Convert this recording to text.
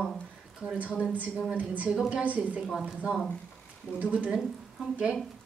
그거를 저는 지금은 되게 즐겁게 할 수 있을 것 같아서 뭐 누구든 함께.